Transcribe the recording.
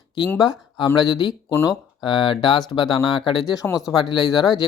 কিংবা আমরা যদি কোনো ডাস্ট বা দানা আকারে যে সমস্ত ফার্টিলাইজার হয়, যে